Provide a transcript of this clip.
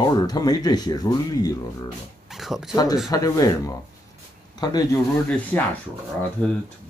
好使，他没这写时候利落似的。可不就是。他这为什么？他这就说这下水啊，他。